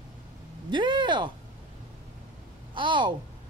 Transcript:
Yeah. Oh.